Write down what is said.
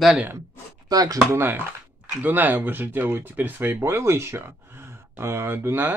Далее. Также Дунаев. Дунаевы же делают теперь свои бойлы еще.